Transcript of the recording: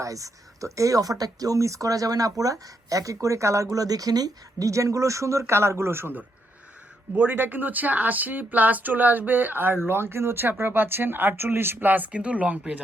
Price. তো এই অফারটা কেউ মিস করা যাবে না আপুরা। এক এক করে কালারগুলো দেখে নেই, ডিজাইনগুলো সুন্দর, কালারগুলো সুন্দর। বডিটা কিন্তু হচ্ছে 80+ চলে আসবে, আর লং কিন্তু হচ্ছে আপনারা পাচ্ছেন 48+ কিন্তু লং পেয়ে যাবেন।